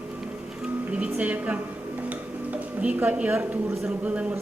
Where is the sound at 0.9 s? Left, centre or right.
Right.